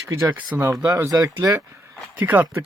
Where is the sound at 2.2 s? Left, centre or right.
Right.